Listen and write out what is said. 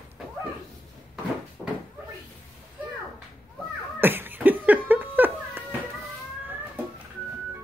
Ready. 3, 2, 1.